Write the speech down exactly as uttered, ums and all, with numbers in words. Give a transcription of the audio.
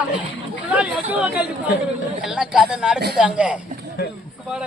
இதெல்லாம் எங்க உக்காந்து பாக்குறது? எல்லாம் கதை நடக்குது அங்க.